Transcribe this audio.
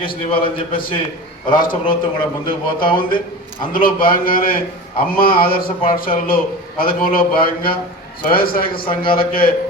ఇవ్వాలని చెప్పేసి రాష్ట్ర ప్రభుత్వం కూడా ముందుకు పోతా ఉంది. అందులో భాగంగానే అమ్మ ఆదర్శ పాఠశాలలు పథకంలో భాగంగా స్వయం సహాయక సంఘాలకే.